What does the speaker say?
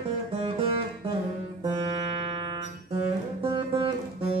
(no speech)